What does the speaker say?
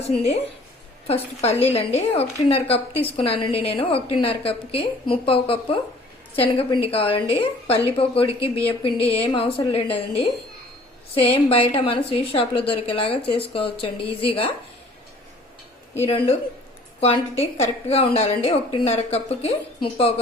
కావాల్సింది first పల్లీలండి. 1.5 cup తీసుకున్నానండి నేను. 1.5 కప్పుకి 3/4 కప్పు శనగపిండి కావాలండి. పల్లి పకోడికి బియ్యపిండి ఏం అవసరం లేదండి. సేమ్ బయట మన స్వీట్ షాప్లో దొరికేలాగా చేసుకోవచ్చండి ఈజీగా. ఈ రెండు క్వాంటిటీ కరెక్ట్గా ఉండాలండి. 1.5 కప్పుకి 3/4.